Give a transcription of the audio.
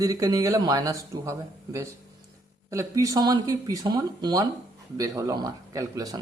দিকে নিয়ে গেলে -2 হবে। বেশ, তাহলে পি সমান কি? পি সমান 1 বের হলো আমার ক্যালকুলেশন।